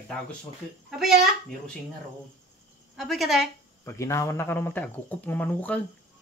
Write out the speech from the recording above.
Dagos mo Apa ya? Ni Rosing nga ro. Apa ka tay? Paginawan na ka naman tayo, agukop nga manukal.